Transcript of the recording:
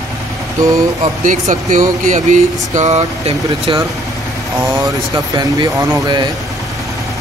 तो अब देख सकते हो कि अभी इसका टेम्परेचर और इसका फ़ैन भी ऑन हो गया है।